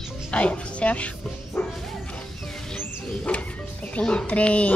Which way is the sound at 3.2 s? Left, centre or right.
Left.